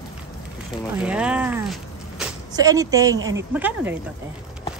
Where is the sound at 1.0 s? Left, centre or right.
Centre.